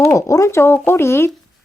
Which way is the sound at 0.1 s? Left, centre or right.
Left.